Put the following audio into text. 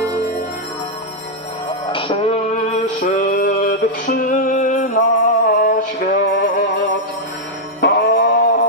Przyszedłszy na świat.